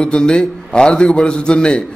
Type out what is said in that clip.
జరుగుతుంది. ఆర్థిక పరిస్థితుల్ని.